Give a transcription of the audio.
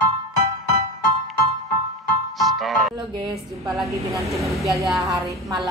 Halo guys, jumpa lagi dengan channel Biaya hari malam.